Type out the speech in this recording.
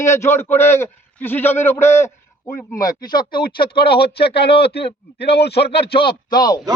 নিয়ে জোর করে কৃষি জমির উপরে কৃষককে উচ্ছেদ করা হচ্ছে কেন? তৃণমূল সরকার জবাব দাও।